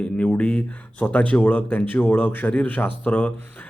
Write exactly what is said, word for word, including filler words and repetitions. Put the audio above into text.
निवडी, स्वतःची ओळख, त्यांची ओळख, शरीरशास्त्र.